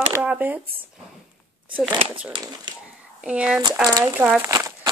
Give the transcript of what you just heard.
Rabbits. So rabbits really. And I got